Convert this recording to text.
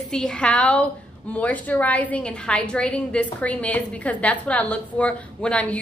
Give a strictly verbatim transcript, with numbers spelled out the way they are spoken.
See how moisturizing and hydrating this cream is, because that's what I look for when I'm using.